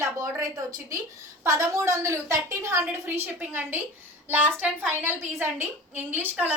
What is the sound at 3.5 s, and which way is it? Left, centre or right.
A woman's voice, right.